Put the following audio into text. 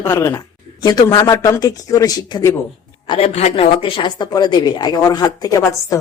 পারবে না। কিন্তু মামা, টমকে কি করে শিক্ষা দিব? আরে ভাগনা, ওকে শাস্তা পরে দেবে, আগে ওর হাত থেকে বাঁচতে।